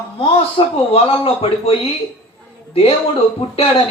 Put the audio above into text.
మోసపు వలల్లో పడిపోయి దేవుడు పుట్టాడని.